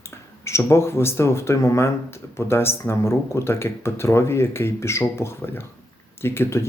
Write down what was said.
Що Бог властиво в той момент подасть нам руку, так як Петрові, який пішов по хвилях. Тільки тоді.